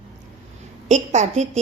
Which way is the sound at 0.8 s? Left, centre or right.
Right.